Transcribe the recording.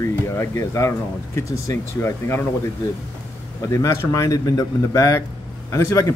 I guess. I don't know. Kitchen sink too, I think. I don't know what they did. But they masterminded in the back. I'm gonna see if I can